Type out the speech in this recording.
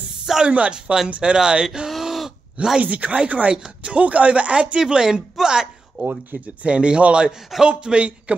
So much fun today. Lazy Cray Cray took over Activeland, but all the kids at Sandy Hollow helped me.